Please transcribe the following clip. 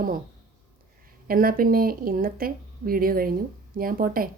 എന്നാൽ പിന്നെ ഇന്നത്തെ വീഡിയോ കഴിഞ്ഞു. ഞാൻ പോട്ടെ.